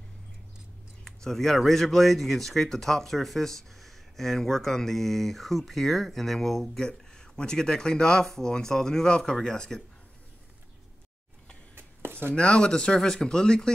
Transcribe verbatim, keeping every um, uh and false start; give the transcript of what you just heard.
So if you got a razor blade, you can scrape the top surface and work on the hoop here, and then we'll get, once you get that cleaned off, we'll install the new valve cover gasket. So now with the surface completely clean,